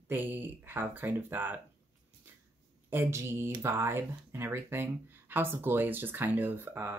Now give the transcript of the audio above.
They have kind of that edgy vibe and everything. House of Gloy is just kind of